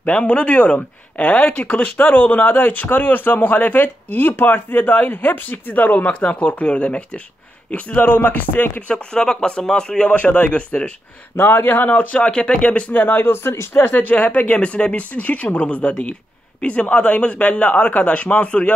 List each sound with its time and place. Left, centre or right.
0.0 s speech: left
6.1 s speech: left
8.8 s speech: centre
11.3 s a man's voice: left
11.9 s speech: left
13.8 s speech: left